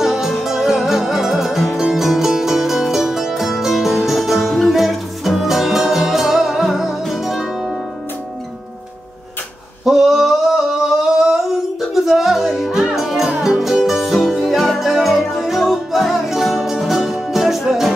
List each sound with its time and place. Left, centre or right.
0.0 s music: centre
9.8 s singing: centre
13.4 s music: centre